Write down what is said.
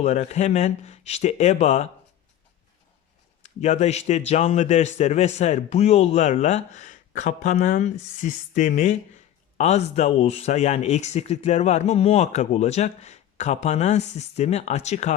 Olarak hemen işte EBA ya da işte canlı dersler vesaire, bu yollarla kapanan sistemi az da olsa, yani eksiklikler var mı? Muhakkak olacak. Kapanan sistemi açık.